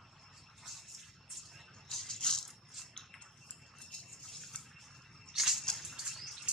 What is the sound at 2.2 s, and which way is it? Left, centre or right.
Rattle, centre.